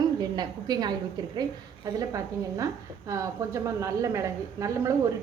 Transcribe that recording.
எண்ணெய், cooking oil ஊற்றிருக்கிறேன். அதில் பார்த்தீங்கன்னா கொஞ்சமாக நல்ல மிளகு ஒரு